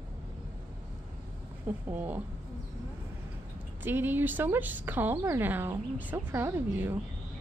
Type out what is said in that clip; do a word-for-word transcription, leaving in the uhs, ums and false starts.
Oh. Dee Dee, you're so much calmer now. I'm so proud of you.